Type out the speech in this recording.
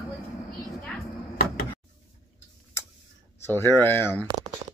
So here I am.